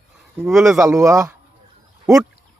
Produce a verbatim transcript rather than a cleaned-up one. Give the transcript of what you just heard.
বলে জালুয়া উঠ।